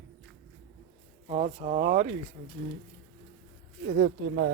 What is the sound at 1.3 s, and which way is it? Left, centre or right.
Speech, centre.